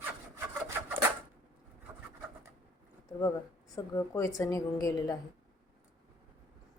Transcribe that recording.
तर बघा, सगळं कोयचं निघून गेलेलं आहे.